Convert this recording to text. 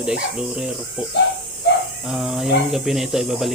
The Explorer po. Ngayong gabi na ito ay babalik.